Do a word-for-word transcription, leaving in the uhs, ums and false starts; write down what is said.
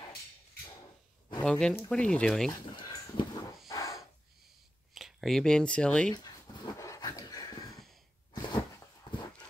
Logan, what are you doing? Are you being silly?